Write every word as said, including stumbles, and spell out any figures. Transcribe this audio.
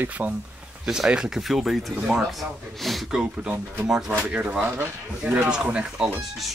Ik van, dit is eigenlijk een veel betere markt om te kopen dan de markt waar we eerder waren. Hier hebben ze gewoon echt alles. Dus.